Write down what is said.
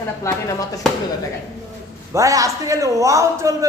Platina মাত্র 70,000 টাকায়। ভাই, আসতে গেলে ওয়াও চলবে।